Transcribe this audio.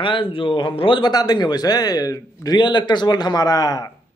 जो हम रोज बता देंगे। वैसे real actors world हमारा।